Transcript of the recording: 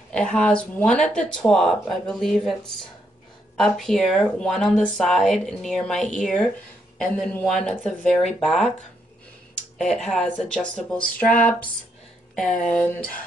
It has one at the top, I believe it's up here, one on the side near my ear, and then one at the very back. It has adjustable straps, and